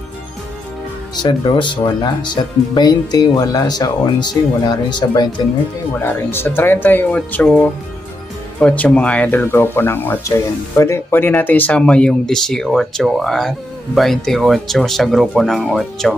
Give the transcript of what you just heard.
Sa 2, wala. Sa 20, wala. Sa 11, wala rin. Sa 29, wala rin. Sa 38, 8 mga idol, grupo ng 8 yan. Pwede natin isama yung 18 at 28 sa grupo ng 8.